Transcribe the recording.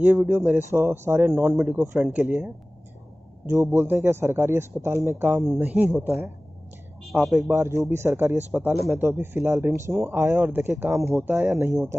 ये वीडियो मेरे सारे non medical friend के लिए है जो बोलते हैं कि सरकारी अस्पताल में काम नहीं होता है। आप एक बार जो भी सरकारी अस्पताल है, मैं तो अभी फ़िलहाल रिम्स में हूँ, आए और देखे काम होता है या नहीं होता है।